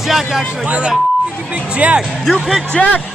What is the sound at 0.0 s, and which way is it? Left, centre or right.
Speech, centre.